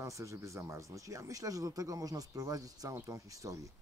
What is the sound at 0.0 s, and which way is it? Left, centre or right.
Speech, right.